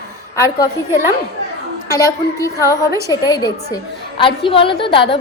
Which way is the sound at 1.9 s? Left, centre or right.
Centre.